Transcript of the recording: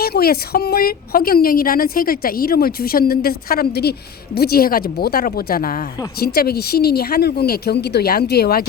최고의 선물 허경영이라는 세 글자 이름을 주셨는데 사람들이 무지해가지고 못 알아보잖아. 진짜 백이 신인이 하늘궁에 경기도 양주에 와.